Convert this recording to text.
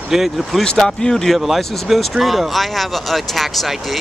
Did the police stop you? Do you have a license to be on the street? I have a tax ID.